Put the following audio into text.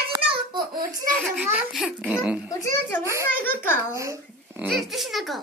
我知道怎么，我知道怎么弄一个狗，这是那狗。